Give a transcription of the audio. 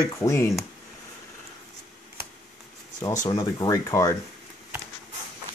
Queen. It's also another great card.